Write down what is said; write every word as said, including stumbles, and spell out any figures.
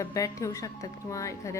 डब्यात ठेवू शकतात किंवा एखाद्या.